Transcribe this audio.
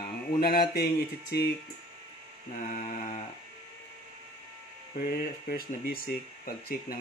Ang una nating i-check na first na basic pag-check ng